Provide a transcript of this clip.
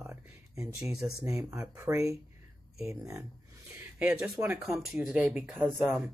In Jesus' name I pray. Amen. Hey, I just want to come to you today because